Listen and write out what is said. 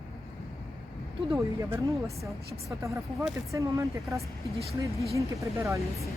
Тудою я вернулася, щоб сфотографувати. В цей момент якраз підійшли дві жінки-прибиральниці.